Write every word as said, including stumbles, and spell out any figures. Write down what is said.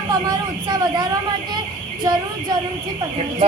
અમારો ઉત્સાહ વધારવા માટે જરૂર જરૂરથી પધારજો.